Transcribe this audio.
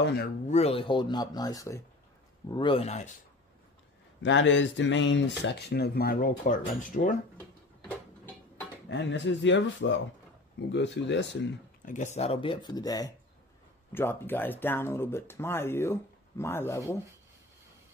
And they're really holding up nicely. Really nice. That is the main section of my roll cart wrench drawer. And this is the overflow. We'll go through this and I guess that'll be it for the day. Drop you guys down a little bit to my view, my level.